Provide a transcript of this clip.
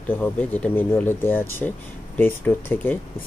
হবে, যেটা ম্যানুয়ালে দেওয়া আছে। প্লে স্টোর থেকে।